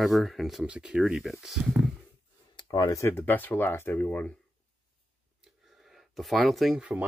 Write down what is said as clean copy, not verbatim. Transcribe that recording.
And some security bits. All right, I saved the best for last, everyone. The final thing from